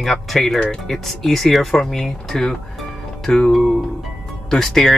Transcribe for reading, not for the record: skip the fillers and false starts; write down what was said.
Up trailer. It's easier for me to steer.